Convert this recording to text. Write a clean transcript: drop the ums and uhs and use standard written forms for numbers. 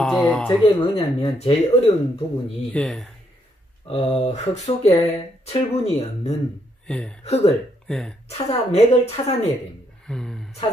이제 저게 뭐냐면 제일 어려운 부분이 예. 흙 속에 철분이 없는 예. 흙을 예. 맥을 찾아내야 됩니다.